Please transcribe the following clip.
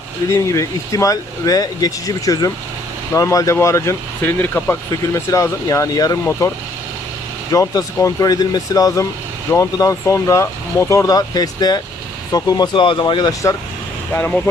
Dediğim gibi ihtimal ve geçici bir çözüm. Normalde bu aracın silindir kapak sökülmesi lazım. Yani yarım motor. Contası kontrol edilmesi lazım. Contadan sonra motor da teste sokulması lazım arkadaşlar. Yani motor